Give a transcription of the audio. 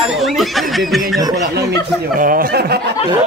Bibigyan niyo po lang ng needs niyo. Oo.